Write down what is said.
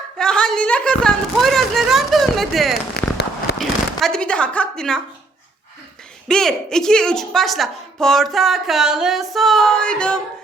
Aha, Lina kazandı. Poyraz neden dönmedin? Hadi bir daha kalk Lina. 1, 2, 3 başla. Portakalı soydum.